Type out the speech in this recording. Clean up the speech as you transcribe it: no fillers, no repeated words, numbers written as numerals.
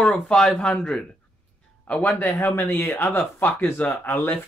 Of 500. I wonder how many other fuckers are left.